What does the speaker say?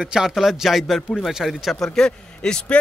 চারতলা জাহিদ ভাইয়ের পূর্ণিমার শাড়ি দিচ্ছে আপনাকে।